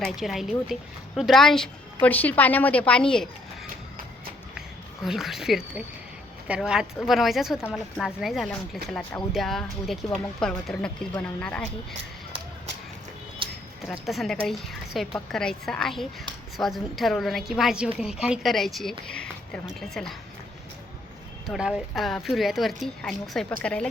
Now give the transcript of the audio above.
करायचे राहिले होते. रुद्रांश, पडशील पाण्यामध्ये, पाणी आहे. गोल गोल फिरतोय. तर आज बनवायचाच होता मला, पण आज नाही झाला. म्हटलं चला आता उद्या, उद्या किंवा मग परवा तर नक्कीच बनवणार आहे. तर आत्ता संध्याकाळी स्वयंपाक करायचा आहे. सो अजून ठरवलं नाही की भाजी वगैरे काही करायची आहे. तर म्हटलं चला थोडा वेळ फिरूयात वरती आणि मग स्वयंपाक करायला.